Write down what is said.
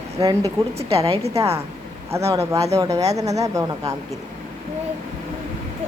ரெண்டு குடிச்சிட்ட, ரைட்டு தான். அதோட வேதனை தான் இப்போ உனக்கு காமிக்குது.